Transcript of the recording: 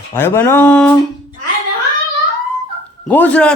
ભાઈ બહેનો, ગુજરાત.